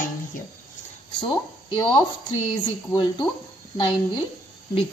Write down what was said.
Here. So a of 3 is equal to 9 will become.